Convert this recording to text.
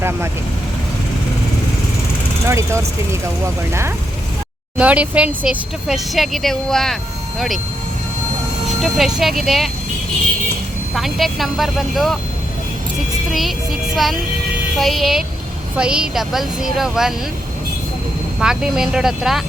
ಆರಾಮಾಗಿ. ನೋಡಿ, ತೋರಿಸ್ತೀನಿ ಈಗ ಹೂವುಗಳನ್ನ. ನೋಡಿ ಫ್ರೆಂಡ್ಸ್, ಎಷ್ಟು ಫ್ರೆಶ್ ಆಗಿದೆ ಹೂವು. ನೋಡಿ, ಎಷ್ಟು ಫ್ರೆಶ್ ಆಗಿದೆ. ಕಾಂಟ್ಯಾಕ್ಟ್ ನಂಬರ್ ಬಂದು 6361585001, ಮಾಗಡಿ ಮೇನ್ ರೋಡ್ ಹತ್ರ.